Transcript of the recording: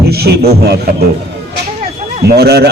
হেসে মহুয়া খাবো। মরার।